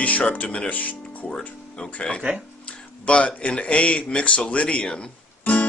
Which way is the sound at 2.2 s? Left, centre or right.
Right.